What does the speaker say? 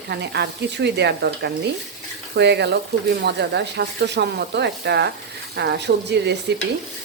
এখানে আর কিছুই দেওয়ার দরকার নেই। হয়ে গেল খুবই মজাদার স্বাস্থ্যসম্মত একটা সবজির রেসিপি।